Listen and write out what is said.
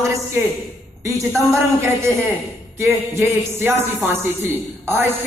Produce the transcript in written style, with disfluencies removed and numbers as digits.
कांग्रेस के पी चिदम्बरम कहते हैं कि ये एक सियासी फांसी थी। आज।